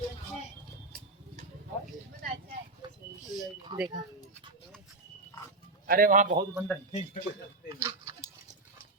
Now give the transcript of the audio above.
देखा। अरे वहाँ बहुत बंदर।